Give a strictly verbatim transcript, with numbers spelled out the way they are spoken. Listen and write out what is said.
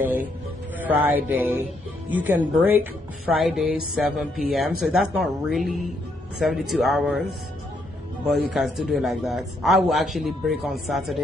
Friday. You can break Friday seven p m. So that's not really seventy-two hours, but you can still do it like that. I will actually break on Saturday.